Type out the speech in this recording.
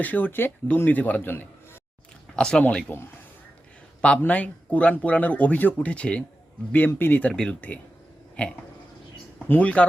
উদ্দেশ্য হচ্ছে দুর্নীতি করার জন্যে। আসসালামু আলাইকুম। পাবনায় কোরআন পোড়ানোর অভিযোগ উঠেছে বিএনপি নেতার বিরুদ্ধে। হ্যাঁ, মূল কারণ।